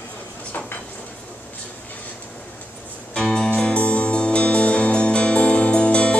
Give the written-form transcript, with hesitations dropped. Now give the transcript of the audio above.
(no speech)